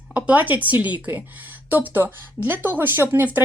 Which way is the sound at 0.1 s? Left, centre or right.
Centre.